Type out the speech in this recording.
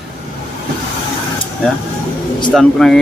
Ya, stand.